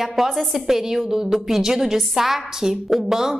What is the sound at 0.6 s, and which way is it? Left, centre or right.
A woman's voice, centre.